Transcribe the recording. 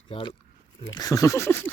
ઝાડ.